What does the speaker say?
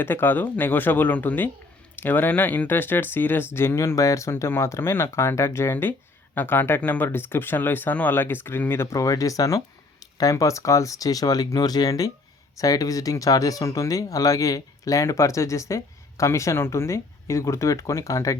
అయితే కాదు, నెగోషియబుల్ ఉంటుంది. ఎవరైనా interested, serious, genuine buyers ఉంటే మాత్రమే నాకు కాంటాక్ట్ చేయండి. నా కాంటాక్ట్ నెంబర్ డిస్క్రిప్షన్లో ఇస్తాను, అలాగే స్క్రీన్ మీద ప్రొవైడ్ చేస్తాను. టైంపాస్ కాల్స్ చేసే వాళ్ళు ఇగ్నోర్ చేయండి. Site visiting charges ఉంటుంది, అలాగే ల్యాండ్ పర్చేజ్ చేస్తే కమిషన్ ఉంటుంది. ఇది గుర్తుపెట్టుకొని కాంటాక్ట్.